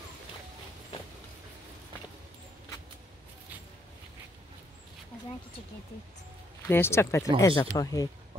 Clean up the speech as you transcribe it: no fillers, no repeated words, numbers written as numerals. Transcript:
Ez egy kicsikét itt. Nézd csak, Petra, ez a fahéj.